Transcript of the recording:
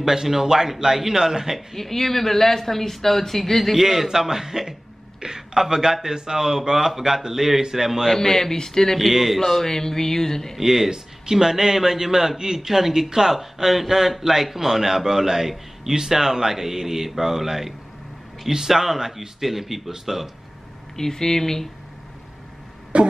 But you know, white, like, you know, like. You remember the last time he stole Tee Grizzley? Yeah, talking about, I forgot that song, bro. I forgot the lyrics to that mother. That man be stealing people's flow and reusing it. Yes. Keep my name on your mouth. You trying to get clout. Like, come on now, bro. Like, you sound like an idiot, bro. Like, you sound like you stealing people's stuff. You feel me? Put